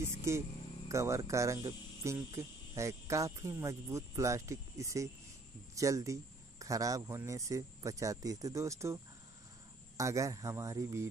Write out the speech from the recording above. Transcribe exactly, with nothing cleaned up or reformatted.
इसके कवर का रंग पिंक है। काफ़ी मजबूत प्लास्टिक इसे जल्दी ख़राब होने से बचाती है। तो दोस्तों अगर हमारी वीडियो।